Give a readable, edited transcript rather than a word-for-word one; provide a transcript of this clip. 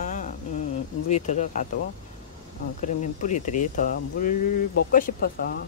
물이 들어가도 그러면 뿌리들이 더 물 먹고 싶어서.